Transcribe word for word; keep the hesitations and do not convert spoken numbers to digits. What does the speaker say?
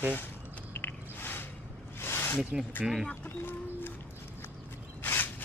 Oke. Ini sini. Hmm.